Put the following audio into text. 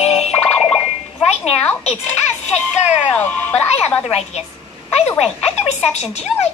Right now, it's Aztec Girl, but I have other ideas. By the way, at the reception, do you like